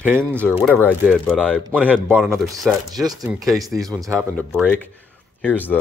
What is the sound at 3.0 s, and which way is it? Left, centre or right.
Speech, centre.